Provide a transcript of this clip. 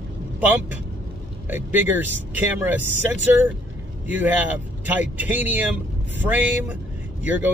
bump, a bigger camera sensor. You have titanium frame. You're going